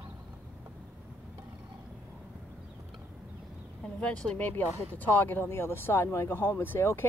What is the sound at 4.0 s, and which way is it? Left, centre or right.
Speech, centre.